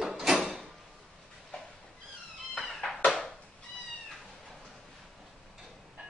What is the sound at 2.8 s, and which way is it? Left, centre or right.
Cat, centre.